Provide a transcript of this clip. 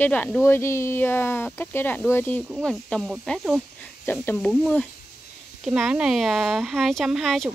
Cái đoạn đuôi đi, cắt cái đoạn đuôi thì cũng gần tầm 1 mét luôn, rộng tầm 40. Cái máng này 220.